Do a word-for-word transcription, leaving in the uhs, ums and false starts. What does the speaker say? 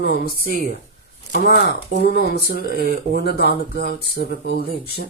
Olması iyi. Ama onun olması e, oyunda dağınıklığa sebep olduğu için.